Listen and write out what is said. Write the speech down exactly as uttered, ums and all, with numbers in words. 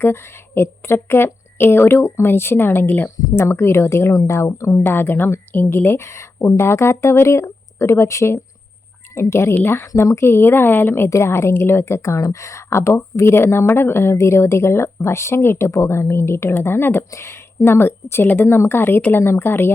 എത്രയൊക്കെ ഒരു മനുഷ്യനാണെങ്കിൽ നമുക്ക് വിരോധികളുണ്ടാവും, ഉണ്ടാകണം. എങ്കിലേ ഉണ്ടാകാത്തവർ ഒരു പക്ഷേ എനിക്കറിയില്ല, നമുക്ക് ഏതായാലും എതിരാരെങ്കിലുമൊക്കെ കാണും. അപ്പോൾ വിരോ നമ്മുടെ വിരോധികൾ വശം കെട്ട് പോകാൻ വേണ്ടിയിട്ടുള്ളതാണത്. നമ്മ ചിലത് നമുക്കറിയത്തില്ല, നമുക്കറിയാം.